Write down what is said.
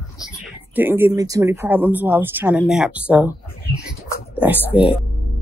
Didn't give me too many problems while I was trying to nap, so that's good.